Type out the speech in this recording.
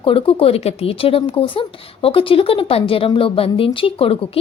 కొడుకు కోరిక తీర్చడం కోసం ఒక చిలుకను పంజరంలో బంధించి కొడుకుకి